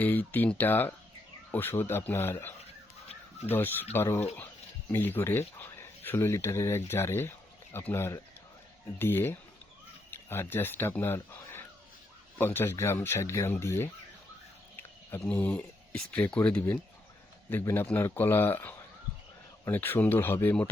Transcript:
এই তিনটা ওষুধ আপনার 10-12 মিলি করে 16 লিটারের এক জারে আপনার দিয়ে, আর জাস্ট আপনার 50 গ্রাম 60 গ্রাম দিয়ে আপনি স্প্রে করে দিবেন। দেখবেন আপনার কলা অনেক সুন্দর হবে, মোটা।